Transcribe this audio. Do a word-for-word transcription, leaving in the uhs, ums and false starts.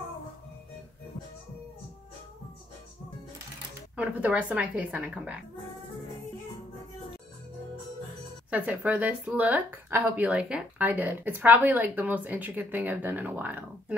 I'm gonna put the rest of my face on and come back. So that's it for this look. I hope you like it. I did. It's probably like the most intricate thing I've done in a while. And